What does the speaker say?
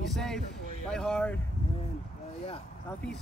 Be safe, fight hard, and yeah, South peace.